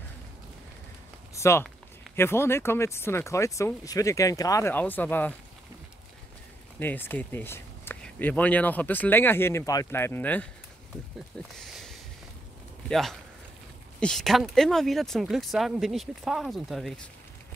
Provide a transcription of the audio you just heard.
So, hier vorne kommen wir jetzt zu einer Kreuzung. Ich würde ja gern geradeaus, aber nee, es geht nicht. Wir wollen ja noch ein bisschen länger hier in dem Wald bleiben, ne? Ja. Ich kann immer wieder zum Glück sagen, bin ich mit Fahrrad unterwegs.